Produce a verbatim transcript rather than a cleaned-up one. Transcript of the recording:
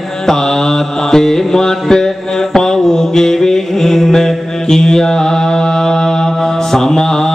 තාත්තේ මට පව් ගෙවෙන්න කියා. සමා.